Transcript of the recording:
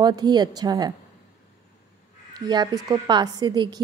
बहुत ही अच्छा है। ये आप इसको पास से देखिए।